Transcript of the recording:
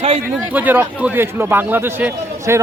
শহীদ মুগ্ধ যে রক্ত দিয়েছিল বাংলাদেশে, সেই।